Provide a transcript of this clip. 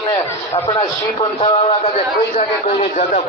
अपना सी पंथा बाबा का कोई जाके कोई ज्यादा।